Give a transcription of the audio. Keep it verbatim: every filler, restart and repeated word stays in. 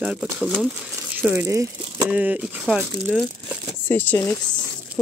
Bakalım şöyle e, iki farklı seçenek.